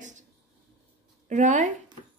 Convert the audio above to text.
Rye.